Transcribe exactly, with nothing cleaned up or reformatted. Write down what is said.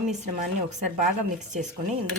మిశ్రమాన్ని ఒకసారి బాగా మిక్స్ చేసుకుని ఇందులో.